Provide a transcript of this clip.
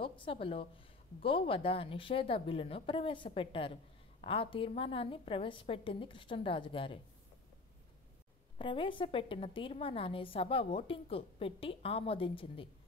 లోక్సభలో గోవధ నిషేధ బిల్లును ప్రవేశపెట్టారు. ఆ తీర్మానాన్ని ప్రవేశపెట్టింది కృష్ణంరాజు గారే. ప్రవేశపెట్టిన తీర్మానాన్ని సభ ఓటింగ్కు పెట్టి ఆమోదించింది.